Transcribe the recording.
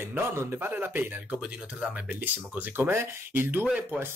No, non ne vale la pena, il Gobbo di Notre Dame è bellissimo così com'è. Il 2 può essere